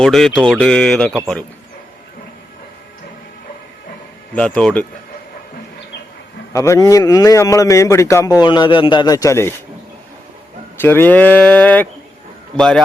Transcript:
തോട് തോട് എന്നൊക്കെ പറയും. ഇതാ തോട്. അപ്പം ഇന്ന് നമ്മൾ മീൻ പിടിക്കാൻ പോകുന്നത് എന്താണെന്ന് വെച്ചാലേ, ചെറിയ.